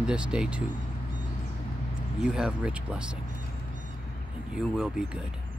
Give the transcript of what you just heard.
This day too, you have rich blessing, and you will be good.